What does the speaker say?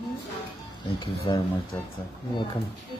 Thank you very much, Doctor. You're welcome.